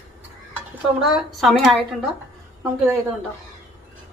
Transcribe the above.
ഇപ്പോൾ നമ്മുടെ സമയമായിട്ടുണ്ട്. നമുക്കിത് ഇതുണ്ടോ?